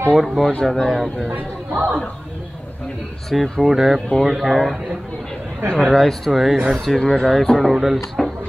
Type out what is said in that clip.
Pork बहुत ज़्यादा है यहाँ पे, सी फूड है, पोर्क है और राइस तो है ही, हर चीज़ में राइस और नूडल्स।